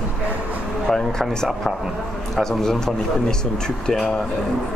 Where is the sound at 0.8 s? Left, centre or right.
Centre.